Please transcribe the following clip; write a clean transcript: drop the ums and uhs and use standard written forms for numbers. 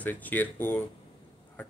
Chair को।